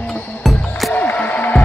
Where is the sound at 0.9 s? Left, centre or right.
Left.